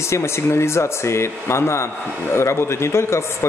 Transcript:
Система сигнализации, она работает не только в